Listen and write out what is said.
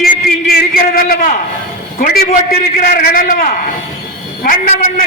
இங்கே இருக்கிறது அல்லவா? கொடி போட்டிருக்கிறார்கள் அல்லவா? வண்ண வண்ண.